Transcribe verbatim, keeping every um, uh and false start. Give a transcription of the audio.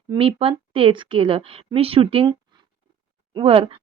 मी पण तेच केलं. मी शूटिंगवर.